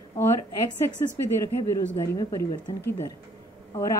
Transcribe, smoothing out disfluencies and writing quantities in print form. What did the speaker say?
और x axis पे दे रखा है बेरोजगारी में परिवर्तन की दर। और।